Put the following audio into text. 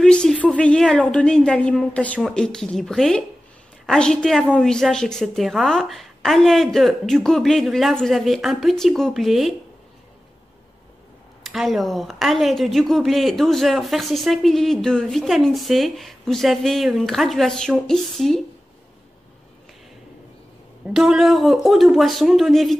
Plus, il faut veiller à leur donner une alimentation équilibrée, agiter avant usage, etc. À l'aide du gobelet, là vous avez un petit gobelet. Alors, à l'aide du gobelet doseur, versez 5 ml de vitamine C. Vous avez une graduation ici. Dans leur eau de boisson, donnez